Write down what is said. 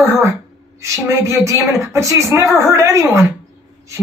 Her. She may be a demon, but she's never hurt anyone. She